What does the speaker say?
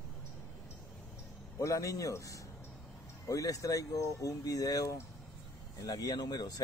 Hola niños, hoy les traigo un video en la guía número 6.